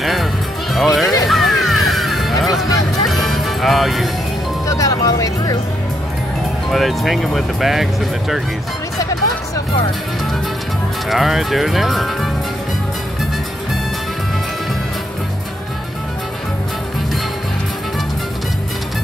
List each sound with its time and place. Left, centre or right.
0.0 s music: centre
0.7 s speech: centre
1.2 s music: centre
4.6 s speech: left
6.7 s speech: centre
11.1 s speech: centre